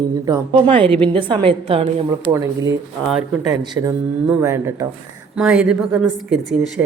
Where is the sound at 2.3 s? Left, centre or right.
Centre.